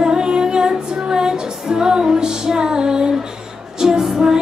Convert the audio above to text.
Now you got to let your soul shine, just like.